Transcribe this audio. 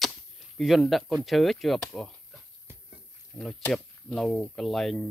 យន្តដាក់កូនឈើជាប់ ឥឡូវជាប់នៅកន្លែង។